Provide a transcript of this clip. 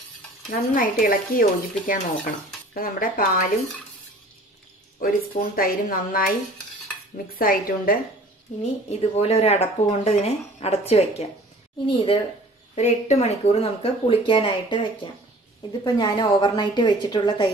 നന്നായിട്ട് ഇളക്കി യോജിപ്പിക്കാൻ നോക്കണം. അപ്പോൾ നമ്മുടെ പാലും ഒരു സ്പൂൺ തൈരും നന്നായി മിക്സ് ആയിട്ടുണ്ട്. ഇനി ഇതുപോലെ ഒരു അടപ്പ് കൊണ്ട് ഇതിനെ അടച്ചു വെക്കാം. ഇനി ഇത് ഒരു 8 മണിക്കൂർ നമുക്ക് പുളിക്കാനായിട്ട് വെക്കാം. ഇതിപ്പോൾ ഞാൻ ഓവർനൈറ്റ് വെച്ചിട്ടുള്ള തൈര്.